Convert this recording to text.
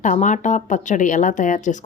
టమాటా పచ్చడి ఎలా తయారు చేసుకో.